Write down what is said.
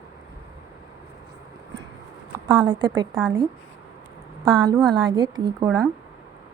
పాలైతే పెట్టాలి. పాలు అలాగే టీ కూడా.